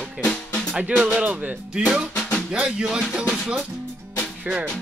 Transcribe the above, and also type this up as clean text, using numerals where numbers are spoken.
Okay. I do a little bit. Do you? Yeah, you like Taylor Swift? Sure.